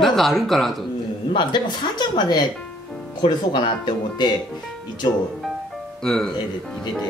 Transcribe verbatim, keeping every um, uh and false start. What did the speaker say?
なんかあるんかなと思って。うん、まあでもさん着まで来れそうかなって思って一応うん入れて。